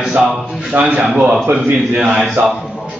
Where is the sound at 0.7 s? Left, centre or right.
Right.